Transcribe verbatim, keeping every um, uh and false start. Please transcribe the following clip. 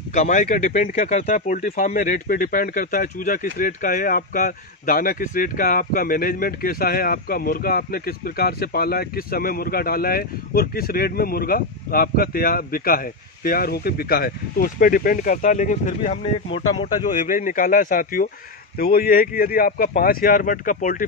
कमाई का डिपेंड क्या करता है पोल्ट्री फार्म में, रेट पे डिपेंड करता है। चूजा किस रेट का है, आपका दाना किस रेट का है, आपका मैनेजमेंट कैसा है, आपका मुर्गा आपने किस प्रकार से पाला है, किस समय मुर्गा डाला है और किस रेट में मुर्गा आपका तैयार बिका है, तैयार होकर बिका है, तो उस पर डिपेंड करता है। लेकिन फिर भी हमने एक मोटा मोटा जो एवरेज निकाला है साथियों, तो वो ये है कि यदि आपका पाँच हज़ार बर्ड का पोल्ट्री।